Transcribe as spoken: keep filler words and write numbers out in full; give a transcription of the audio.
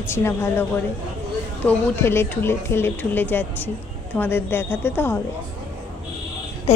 পারছি না ভালো করে, তবু ঠেলে ঠুলে ঠেলে ঠুলে যাচ্ছি, তোমাদের দেখাতে তো হবে। তাই।